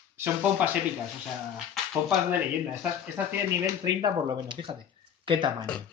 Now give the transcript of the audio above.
Son pompas épicas, o sea, pompas de leyenda. Estas tienen nivel 30 por lo menos, fíjate. Qué tamaño.